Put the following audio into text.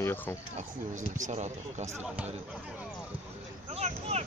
Ехал? А хуй его знает, в Саратов, Кастер говорит.